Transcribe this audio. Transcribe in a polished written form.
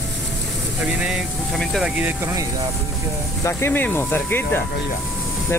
Esta viene justamente de aquí de Coronil, de la provincia De aquí mismo, cerquita. De.